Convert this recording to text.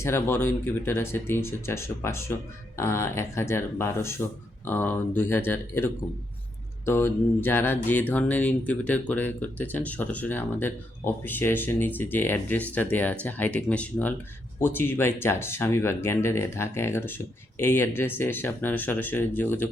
এছাড়া বড় ইনকিউবেটর আছে 300, 400, 500, 1000, 1200, 2000 এরকম। তো যারা যে ধরনের ইনকিউবেটর করতে চান, সরাসরি আমাদের অফিসে এসে নিচে যে অ্যাড্রেসটা দেওয়া আছে, hi tech machine world, 25/4, Swamibagh, Gendaria, Dhaka 1100, এই অ্যাড্রেসে এসে আপনারা সরাসরি যোগাযোগ।